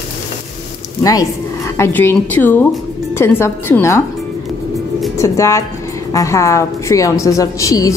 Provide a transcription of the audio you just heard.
Nice. I drained 2 tins of tuna. To that, I have 3 ounces of cheese.